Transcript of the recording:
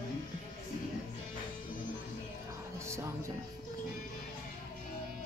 Oh, this song's gonna fuck up.